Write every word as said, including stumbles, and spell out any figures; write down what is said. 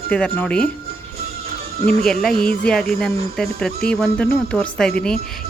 ಹಾಕ್ತಿದ್ದಾರೆ ನೋಡಿ. ನಿಮಗೆಲ್ಲ ಈಸಿ ಆಗಲಿ ನಾನು ಅಂತೇಳಿ ಪ್ರತಿಯೊಂದನ್ನು ತೋರಿಸ್ತಾ ಇದ್ದೀನಿ.